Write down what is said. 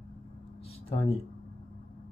下に。